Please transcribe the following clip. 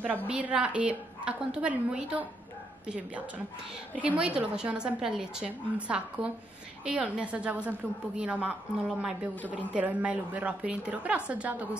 Però birra e a quanto pare il mojito invece mi piacciono, perché il mojito lo facevano sempre a Lecce, un sacco, e io ne assaggiavo sempre un pochino, ma non l'ho mai bevuto per intero e mai lo berrò per intero, però ho assaggiato così.